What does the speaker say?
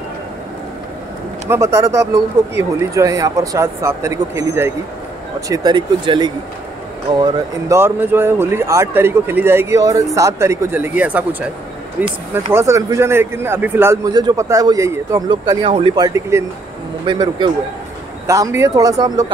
मैं बता रहा था आप लोगों को कि होली जो है यहाँ पर शायद 7 तारीख को खेली जाएगी और 6 तारीख को जलेगी, और इंदौर में जो है होली 8 तारीख को खेली जाएगी और 7 तारीख को जलेगी, ऐसा कुछ है। अभी इसमें थोड़ा सा कन्फ्यूजन है, लेकिन अभी फ़िलहाल मुझे जो पता है वो यही है। तो हम लोग कल यहाँ होली पार्टी के लिए मुंबई में रुके हुए हैं, काम भी है थोड़ा सा, हम लोग।